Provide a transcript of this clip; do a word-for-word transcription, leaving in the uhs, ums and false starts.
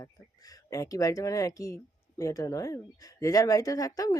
থাকতাম। একই বাড়িতে মানে একই ইয়েতে নয়, যে যার বাড়িতে থাকতাম।